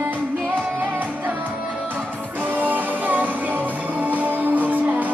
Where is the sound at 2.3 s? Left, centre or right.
Right.